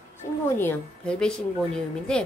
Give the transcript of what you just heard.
싱고니움, 벨벳 싱고니움인데